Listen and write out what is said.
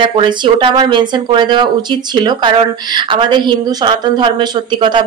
করেছি, ওটা আমার মেনশন করে দেওয়া উচিত ছিল, কারণ আমাদের হিন্দু সনাতন ধর্মের সত্যি কথা।